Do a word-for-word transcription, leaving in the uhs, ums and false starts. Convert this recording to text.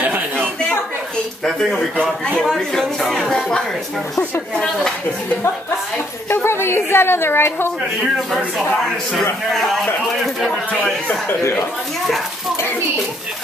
I know. That thing will be gone before the weekend's over. He'll probably use that on the ride home. Got a universal harness so you carry all, all your favorite toys. Yeah. Yeah.